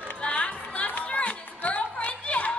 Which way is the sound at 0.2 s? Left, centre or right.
Left.